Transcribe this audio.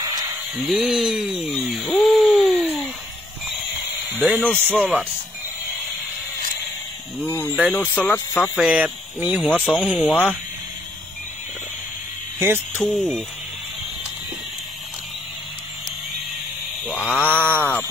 นี่ ไดโนเสาร์ ไดโนเสาร์ฝาแฝดมีหัวสองหัว H2 ว้า